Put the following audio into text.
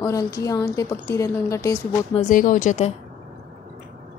और हल्की आंच पे पकती रहे तो इनका टेस्ट भी बहुत मज़े का हो जाता है।